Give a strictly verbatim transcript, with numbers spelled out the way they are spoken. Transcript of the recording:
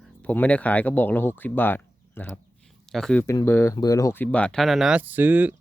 ผมไม่ได้ขายก็บอกละหกสิบบาทนะครับ ก็คือเป็นเบอร์เบอร์ละหกสิบบาท ถ้านานะซื้อ